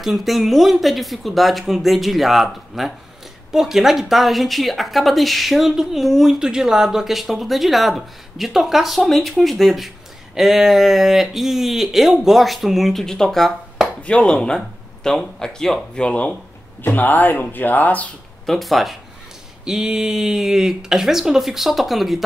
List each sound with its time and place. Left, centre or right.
0.0 s speech: centre
14.0 s speech: centre
18.4 s speech: centre